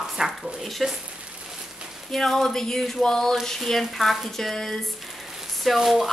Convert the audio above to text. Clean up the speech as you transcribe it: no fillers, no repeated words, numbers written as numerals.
Actually, it's just, you know, the usual Shein packages. So